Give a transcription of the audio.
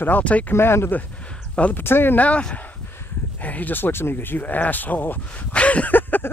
But I'll take command of the platoon now. And he just looks at me and goes, "You asshole."